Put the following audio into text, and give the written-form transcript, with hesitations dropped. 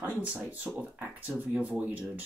Hindsight, sort of actively avoided.